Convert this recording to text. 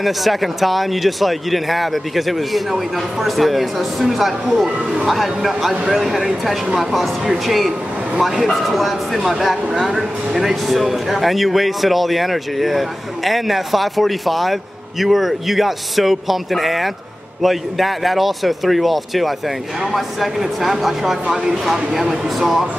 And the second time, you just like, you didn't have it because it was... Yeah, no, wait, no, the first time, yeah, so as soon as I pulled, I barely had any tension in my posterior chain. My hips collapsed in, my back around her, and I so much effort. And you wasted all the energy, yeah. And that 545, you got so pumped and amped, like that also threw you off too, I think. Yeah, and on my second attempt, I tried 585 again, like you saw.